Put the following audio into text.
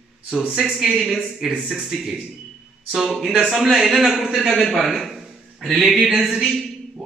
So 6 kg means it is 60 kg. So இந்த சம்ல என்னென்ன கொடுத்திருக்காங்கன்னு பாருங்க. Relative density.